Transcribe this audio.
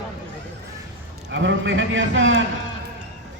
আবার মেহেদি হাসান।